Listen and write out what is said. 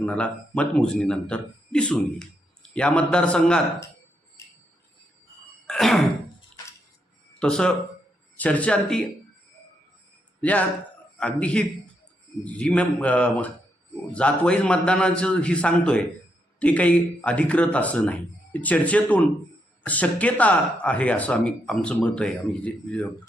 आपणाला मतमोजणीनंतर दिसून येईल. या मतदारसंघात तसं चर्चा ती या अगदी ही जी मी जातवाईज मतदानाचं ही सांगतोय ते काही अधिकृत असं नाही, चर्चेतून शक्यता आहे असं आमचं मत आहे. आम्ही जे.